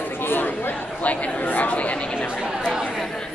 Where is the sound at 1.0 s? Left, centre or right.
Left.